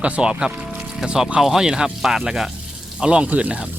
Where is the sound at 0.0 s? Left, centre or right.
Centre.